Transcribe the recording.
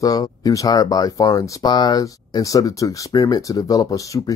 He was hired by foreign spies and subject to experiment to develop a super.